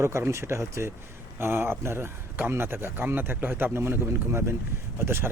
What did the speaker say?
কারণ সেটা হচ্ছে আপনার কাম না থাকা। কাম না থাকলে হয়তো আপনি মনে করবেন ঘুমাবেন, হয়তো সারা।